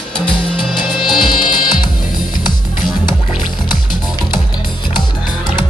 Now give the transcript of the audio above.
(no speech)